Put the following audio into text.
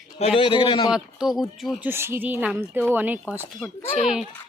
দেখো কত উঁচু উঁচু সিঁড়ি, নামতেও অনেক কষ্ট হচ্ছে।